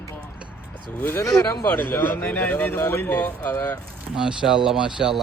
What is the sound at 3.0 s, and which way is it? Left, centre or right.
Speech, left.